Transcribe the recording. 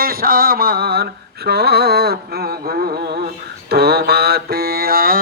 আমার স্বপ্ন গো তোমাতে।